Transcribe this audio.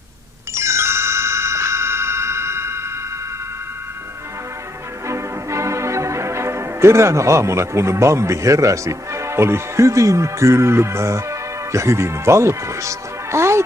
Eräänä aamuna, kun Bambi heräsi, oli hyvin kylmää ja hyvin valkoista.